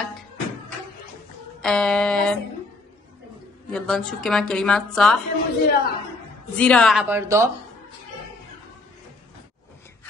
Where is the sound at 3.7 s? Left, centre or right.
Centre.